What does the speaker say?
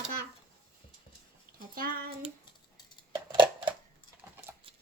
짜잔.